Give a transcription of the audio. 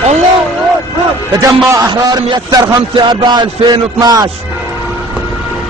الله أكبر. تجمع أحرار ميسر 5/4/2012.